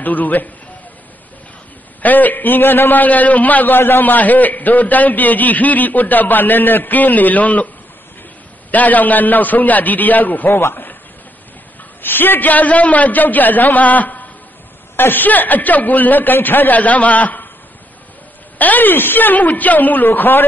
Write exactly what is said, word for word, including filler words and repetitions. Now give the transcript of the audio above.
တူတူပဲ။ ဟေး ညီငယ်နှမငယ်တို့ မှတ်သွားစမ်းပါဟေ့။ တို့တိုင်းပြည်ကြီး ဟိရိဥတ္တပနည်းနည်းကင်းနေလွန်းလို့ ဒါကြောင့် ငါနောက်ဆုံးကြ ဒီတရားကိုဟောပါ။ ရှက်ကြစမ်းပါ ကြောက်ကြစမ်းပါ အရှက်အကြောက်ကို လက်ကင်ထားကြစမ်းပါ။ အဲ့ဒီရှက်မှုကြောက်မှုလို့ခေါ်